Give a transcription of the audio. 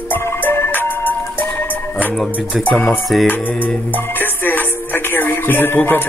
Un autre but de commencer. J'ai plus trop quoi.